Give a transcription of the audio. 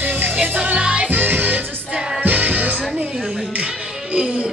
It's a life, it's a style, it's a need.